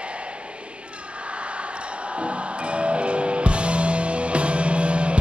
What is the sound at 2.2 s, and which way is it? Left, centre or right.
Music, right.